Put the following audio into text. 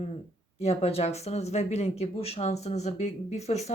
yapacaksınız ve bilin ki bu şansınızı bir fırsat.